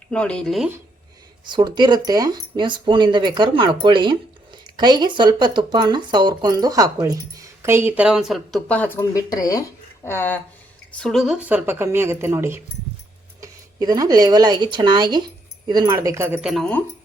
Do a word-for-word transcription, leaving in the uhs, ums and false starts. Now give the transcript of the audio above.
ನೋಡಿ, ಇಲ್ಲಿ ಸುಡ್ತಿರುತ್ತೆ. ನೀವು ಸ್ಪೂನಿಂದ ಬೇಕಾದ್ರೂ ಮಾಡ್ಕೊಳ್ಳಿ. ಕೈಗೆ ಸ್ವಲ್ಪ ತುಪ್ಪವನ್ನು ಸವರ್ಕೊಂಡು ಹಾಕ್ಕೊಳ್ಳಿ. ಕೈಗೆ ಈ ಥರ ಒಂದು ಸ್ವಲ್ಪ ತುಪ್ಪ ಹಚ್ಕೊಂಡ್ಬಿಟ್ರೆ ಸುಡೋದು ಸ್ವಲ್ಪ ಕಮ್ಮಿ ಆಗುತ್ತೆ ನೋಡಿ. ಇದನ್ನು ಲೆವೆಲಾಗಿ ಚೆನ್ನಾಗಿ ಇದನ್ನು ಮಾಡಬೇಕಾಗುತ್ತೆ ನಾವು.